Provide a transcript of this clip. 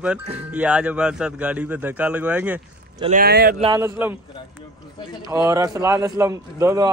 पर ये आज हमारे साथ गाड़ी पे धक्का लगवाएंगे। चले आए अदनान असलम और अरसलान असलम दोनों।